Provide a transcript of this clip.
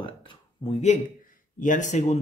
Muy bien. Y al segundo